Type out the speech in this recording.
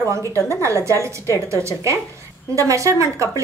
வாங்கிட்டு வந்து நல்லா ஜலிச்சுட்டு எடுத்து வச்சுருக்கேன். இந்த மெஷர்மெண்ட் கப்பில்.